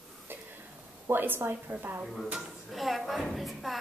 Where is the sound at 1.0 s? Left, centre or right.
Right.